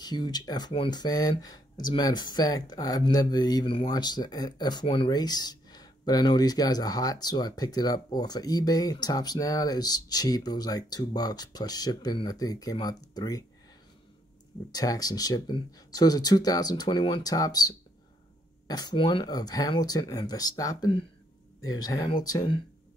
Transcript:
Huge F1 fan. As a matter of fact, I've never even watched the F1 race, but I know these guys are hot, so I picked it up off of eBay. Topps Now, it's cheap. It was like $2 plus shipping. I think it came out to $3 with tax and shipping. So it's a 2021 Topps F1 of Hamilton and Verstappen. There's Hamilton.